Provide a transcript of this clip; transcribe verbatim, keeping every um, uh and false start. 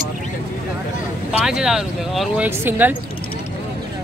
पाँच हज़ार रुपये। और वो एक सिंगल?